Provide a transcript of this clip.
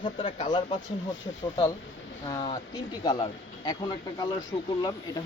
আপনারা কালার পাচ্ছেন হচ্ছে টোটাল তিনটি কালার। এখন একটা কালার শো করলাম, এটা।